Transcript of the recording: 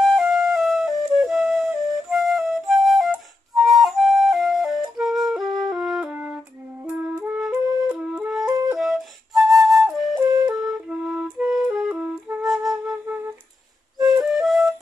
(no speech)